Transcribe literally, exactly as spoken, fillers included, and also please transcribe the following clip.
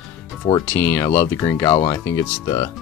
fourteen. I love the Green Goblin. I think it's the